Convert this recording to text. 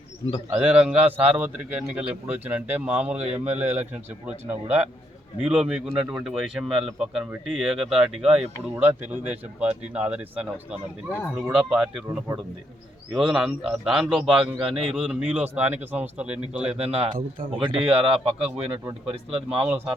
అదే రంగా సార్వత్రిక ఎన్నికలు ఎప్పుడు వచ్చినంటే మామూలుగా ఎమ్మెల్యే ఎలక్షన్స్ ఎప్పుడు వచ్చినా కూడా మీలో మీకున్నటువంటి వైషమ్యాలను పక్కన పెట్టి ఏకతాటిగా ఎప్పుడు కూడా తెలుగుదేశం పార్టీని ఆదరిస్తానే వస్తున్నారు. దీనికి ఎప్పుడు కూడా పార్టీ రుణపడుంది. ఈ రోజున దాంట్లో భాగంగానే ఈ రోజున మీలో స్థానిక సంస్థల ఎన్నికల్లో ఏదైనా ఒకటి అరా పక్కకు పోయినటువంటి పరిస్థితులు అది మామూలు.